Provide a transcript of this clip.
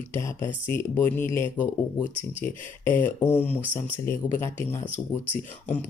Daba sibonile-ke ukuthi nje uMusa Mseleku bekade ngazi ukuthi.